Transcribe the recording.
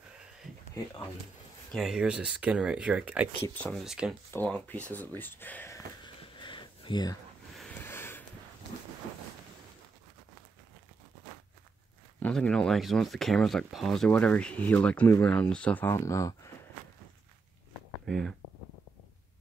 Yeah, here's his skin right here. I keep some of the skin, the long pieces at least. Yeah. One thing I don't like is once the camera's like paused or whatever, he'll like move around and stuff. I don't know. Yeah.